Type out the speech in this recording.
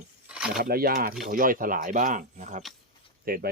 นะครับ และหญ้าที่เขาย่อยสลายบ้างนะครับ เศษใบ